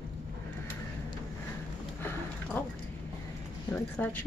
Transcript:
Oh, he likes that.